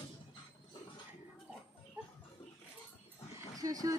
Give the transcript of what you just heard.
Susu.